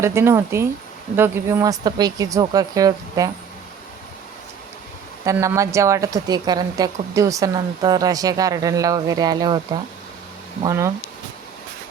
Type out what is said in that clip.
गर्दी नव्हती. दोघी बी मस्तपैकी झोका खेळत होत्या. त्यांना मज्जा वाटत होती, कारण त्या खूप दिवसानंतर अशा गार्डनला वगैरे आल्या होत्या म्हणून.